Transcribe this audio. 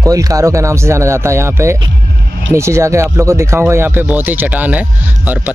कोइलकारो के नाम से जाना जाता है। यहाँ पे नीचे जाके आप लोग को दिखाऊंगा, यहाँ पे बहुत ही चट्टान है और।